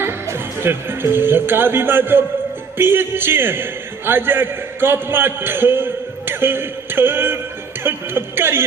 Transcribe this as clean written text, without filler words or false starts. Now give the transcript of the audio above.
રકાબીમાં તો પીએ જ છીએ, આજે કપમાં ઠ ઠ ઠ ઠ ઠપકારીએ.